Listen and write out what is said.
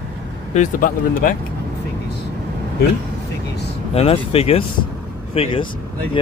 Who's the butler in the back? Figgis. Who? Figgis. And that's Figgis. Figgis.